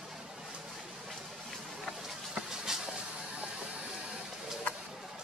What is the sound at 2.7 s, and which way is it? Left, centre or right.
Vehicle, centre.